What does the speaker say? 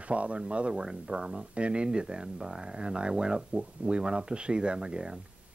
Father and mother were in Burma, in India then, and we went up to see them again.